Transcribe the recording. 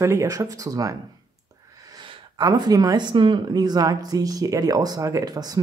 Völlig erschöpft zu sein. Aber für die meisten, wie gesagt, sehe ich hier eher die Aussage, etwas